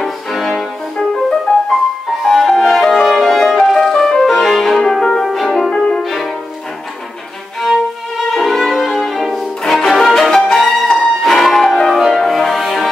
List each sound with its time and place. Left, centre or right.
0.3 s music: centre
2.2 s music: centre
8.3 s music: centre